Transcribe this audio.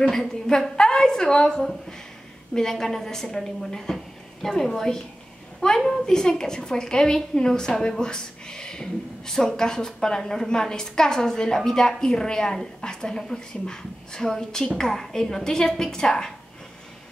¡Ay, su ojo! Me dan ganas de hacer la limonada. Ya me voy. Bueno, dicen que se fue Kevin, no sabemos. Son casos paranormales, casos de la vida irreal. Hasta la próxima. Soy Chica en Noticias Pizza.